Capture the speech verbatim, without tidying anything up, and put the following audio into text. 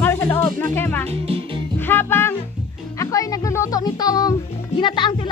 Kami sa loob ng kema. Habang ako ay nagluluto nitong ginataang tilapia.